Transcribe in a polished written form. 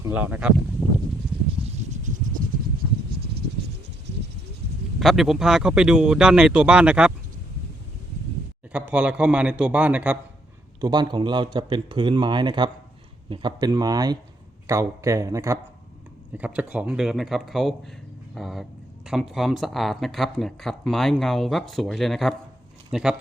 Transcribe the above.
ของเรานะครับ ครับเดี๋ยวผมพาเข้าไปดูด้านในตัวบ้านนะครับ นะครับพอเราเข้ามาในตัวบ้านนะครับ ตัวบ้านของเราจะเป็นพื้นไม้นะครับนะครับเป็นไม้เก่าแก่นะครับ นะครับเจ้าของเดิมนะครับเขา ทำความสะอาดนะครับเนี่ยขัดไม้เงาแวบสวยเลยนะครับนะครับ